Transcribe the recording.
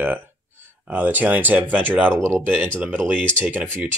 The Italians have ventured out a little bit into the Middle East, taken a few